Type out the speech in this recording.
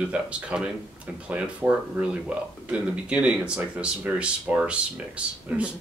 That that was coming and planned for it really well. In the beginning, it's like this very sparse mix. There's